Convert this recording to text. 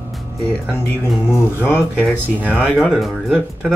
The undoing moves. Oh, okay, I see now. I got it already. Look, ta-da!